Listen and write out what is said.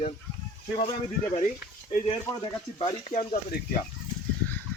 সেভাবে আমি দিতে পারি। এই যে এরপরে দেখাচ্ছি বাড়ি ক্যান জাতের একটি আম।